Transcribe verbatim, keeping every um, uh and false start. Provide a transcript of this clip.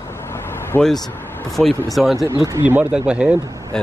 Boys, before you put your signs in, look, you might have dug by hand and